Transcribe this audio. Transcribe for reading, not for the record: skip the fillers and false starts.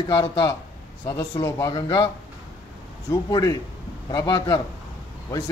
సాధికారత సదస్సులో భాగంగా జూపూడి ప్రభాకర్.